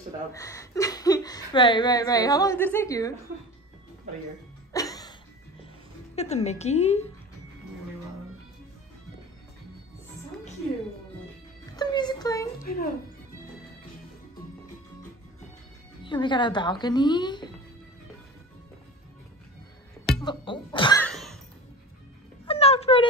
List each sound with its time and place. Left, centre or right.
0.3 s speech: centre
4.7 s music: centre
6.1 s a woman's voice: left
11.7 s music: centre
12.6 s speech: left
16.0 s speech: centre
20.2 s speech: centre
21.0 s a sound: centre
22.5 s a sound: left